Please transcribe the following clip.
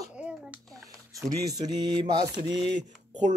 수리수리 마수리.